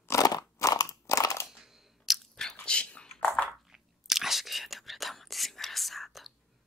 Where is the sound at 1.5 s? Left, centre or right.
Centre.